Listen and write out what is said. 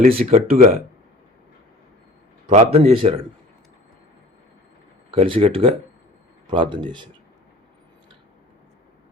కలిసికట్టుగా ప్రార్థన చేశారండి. కలిసికట్టుగా ప్రార్థన చేశారు.